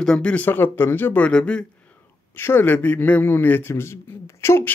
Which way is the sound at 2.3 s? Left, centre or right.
Left.